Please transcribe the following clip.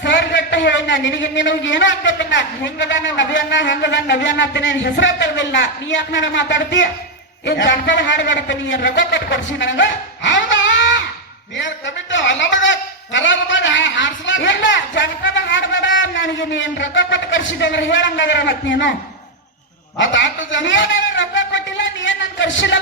Sir ಗಟ್ಟ ಹೇಳಿನ ನಿನಗೆ ಏನೋ ಅಂದಿಲ್ಲ. ಹೆಂಗದಾನ ನಬಿಯನ್ನ, ಹೆಂಗದಾನ ನಬಿಯನ್ನ ಅಂತ ನೀನ್ ಹೆಸರ ತೆಗ್ದಿಲ್ಲ. ನೀ ಯಾಕೆ ನನಗ ಮಾತಾಡ್ತಿ? ಏನ್ ಜಾನಪದ ಹಾಡುಗಾಡತ್ತ? ನೀ ಏನ್ ರೊಕ್ಕ ಕೊಟ್ಟು ಕೊಡ್ಸಿ ನನಗ? ಹೌದಾ? ನೀ ಕಮಿಟಿ ನಮಗ ಕರಾರು ಮಾಡಿ ಹಾಡ್ಸಲಾಕ. ಇಲ್ಲ, ಜಾನಪದ ಹಾಡ್ಬೇಡ ನನಗೆ. ನೀ ಏನ್ ರೊಕ್ಕ ಕೊಟ್ಟು ಕರ್ಸಿದೆ ಅಂದ್ರೆ ಹೇಳಂಗಾದ್ರ ಮತ್ ನೀನು. ಮತ್ತ ಆಟು ಜನ. ನೀ ಏನಾರ ರೊಕ್ಕ ಕೊಟ್ಟಿಲ್ಲ, ನೀ ಏನ್ ನನ್ ಕರ್ಸಿಲ್ಲ.